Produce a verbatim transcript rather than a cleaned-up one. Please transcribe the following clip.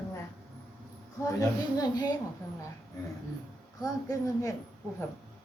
ว่า ขอให้กินเงินแห้งเพิ่นว่า เออ ขอให้กินเงินแห้งกูแบบ